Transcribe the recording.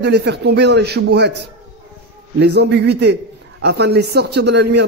De les faire tomber dans les shubuhat, les ambiguïtés, afin de les sortir de la lumière.